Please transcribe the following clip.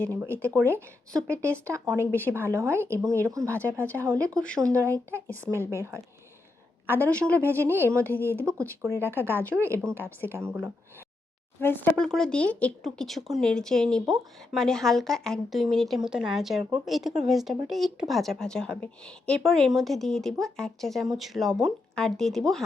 নেব। এতে করে স্যুপের টেস্টটা অনেক বেশি ভালো হয় এবং এরকম ভাজা ভাজা হলে খুব সুন্দর একটা স্মেল বের হয়। আদা রসুনগুলো ভেজে নিয়ে এর মধ্যে দিয়ে দিব কুচি করে রাখা গাজর এবং ক্যাপসিকামগুলো। ভেজিটেবলগুলো দিয়ে একটু কিছুক্ষণ নেড়ে চেড়ে নিব, মানে হালকা 1-2 মিনিটের মতো নাড়াচাড়া করবো। এতে করে ভেজিটেবলটা একটু ভাজা ভাজা হবে। এরপর এর মধ্যে দিয়ে দিব 1 চা চামচ লবণ আর দিয়ে দিব।